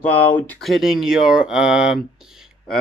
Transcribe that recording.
About cleaning your